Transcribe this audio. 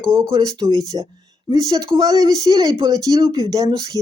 Якого користується. Відсвяткували весілля і полетіли у південно-східну.